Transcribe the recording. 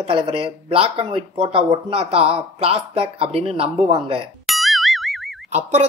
தலைவரே, black and white போட்டா ஒட்டினா தான் பிளாஷ்பேக் அப்படின்னு நம்புவாங்க. அப்புறம்.